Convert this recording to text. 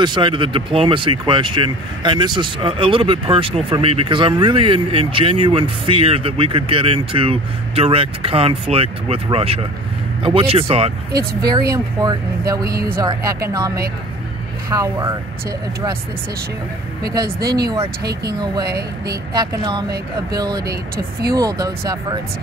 Side of the diplomacy question, and this is a little bit personal for me because I'm really in genuine fear that we could get into direct conflict with Russia. What's your thought? It's very important that we use our economic power to address this issue, because then you are taking away the economic ability to fuel those efforts.